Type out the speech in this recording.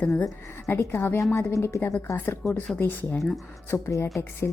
നടി കാവ്യ മാധവന്റെ പിതാവ് കാസർഗോഡ് സ്വദേശിയായിരുന്നു. സുപ്രിയ ടെക്സ്റ്റൈൽ.